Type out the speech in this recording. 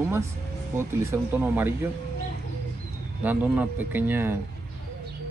Plumas, puedo utilizar un tono amarillo, dando una pequeña.